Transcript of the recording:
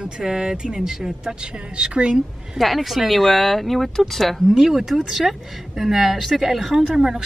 10 inch touchscreen. Ja, en ik zie nieuwe toetsen. Nieuwe toetsen. Een stuk eleganter, maar nog